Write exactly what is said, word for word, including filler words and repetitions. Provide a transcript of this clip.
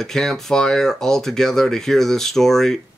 The campfire all together to hear this story.